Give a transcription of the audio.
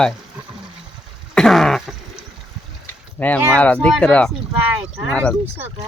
લે મારો દીકરો. મારા.